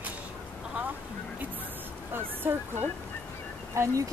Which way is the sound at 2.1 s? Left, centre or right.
Right.